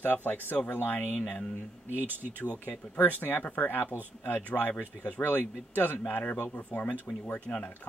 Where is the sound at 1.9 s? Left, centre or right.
Right.